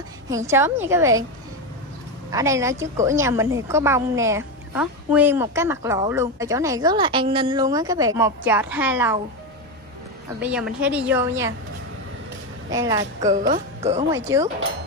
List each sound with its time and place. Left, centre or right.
0.3 s a woman's voice: centre
2.3 s a woman's voice: centre
10.4 s a woman's voice: centre
12.7 s a woman's voice: centre
13.5 s speech: right
14.1 s a woman's voice: centre